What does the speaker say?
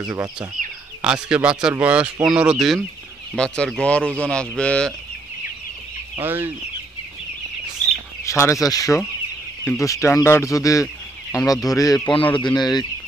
বাচ্চা আজকে বাচ্চার বয়স 15 দিন। বাচ্চার গড় ওজন আসবে ওই 450, কিন্তু স্ট্যান্ডার্ড যদি আমরা ধরি এই 15 দিনে এই